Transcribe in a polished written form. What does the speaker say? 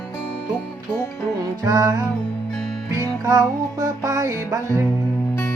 ทุกทุกรุ่งเช้า ปีนเขาเพื่อไปบรรเลง